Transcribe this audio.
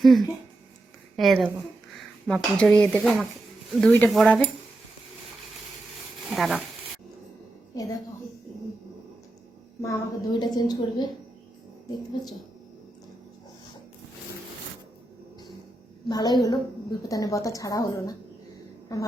এই দেখো মা পুজো দিয়ে দেবে আমাকে, দুইটা পড়াবে। দাঁড়াও, এ দেখো মা আমাকে দইটা চেঞ্জ করবে, দেখতে পাচ্ছ? ভালোই হলো, বিপদানে বতা ছাড়া হলো না।